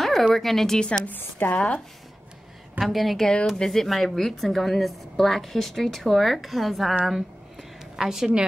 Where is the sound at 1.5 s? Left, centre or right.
Centre.